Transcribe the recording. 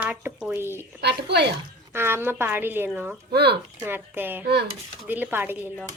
പാട്ട് പോയി. പാട്ട് പോയോ? ആ, അമ്മ പാടില്ലേന്നോ? ആ. നേരത്തെ. ആ. ഇതില് പാടില്ലല്ലോ.